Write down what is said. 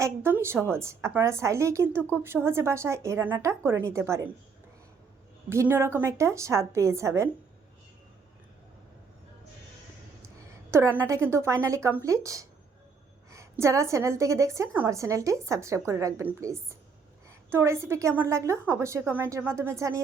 একদমই সহজ, আপনারা চাইলেই কিন্তু খুব সহজে বাসায় এই রান্নাটা করে নিতে পারেন। ভিন্ন রকম একটা স্বাদ পেয়ে যাবেন। তো রান্নাটা কিন্তু ফাইনালি কমপ্লিট। যারা চ্যানেল থেকে দেখছেন আমার চ্যানেলটি সাবস্ক্রাইব করে রাখবেন প্লিজ। তো রেসিপি কেমন লাগলো অবশ্যই কমেন্টের মাধ্যমে জানিয়ে।